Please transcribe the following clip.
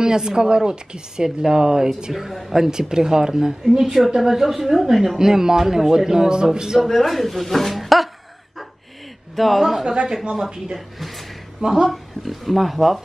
У меня сковородки все для этих антипригарные. Нічого, тебе зовсім і одної немає? Нема ні одної зовсім. Забираю додому. Да, Могла б сказати, як мама піде. Могла? Могла б.